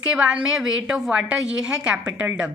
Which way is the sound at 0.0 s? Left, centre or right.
Centre.